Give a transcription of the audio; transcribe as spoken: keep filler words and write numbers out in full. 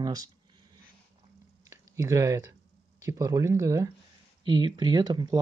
У нас играет типа роллинга, да, и при этом.